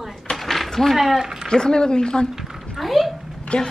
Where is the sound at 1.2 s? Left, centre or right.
Centre.